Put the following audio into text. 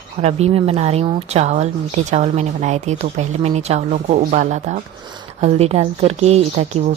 और अभी मैं बना रही हूँ चावल, मीठे चावल मैंने बनाए थे। तो पहले मैंने चावलों को उबाला था हल्दी डाल करके, ताकि वो